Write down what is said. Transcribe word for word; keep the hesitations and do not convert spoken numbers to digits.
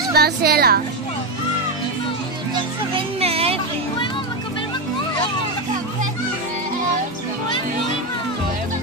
נשבר סלע. יותר כבד מהאבן. הוא מקבל מקום.